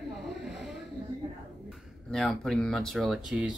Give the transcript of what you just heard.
Now I'm putting mozzarella cheese.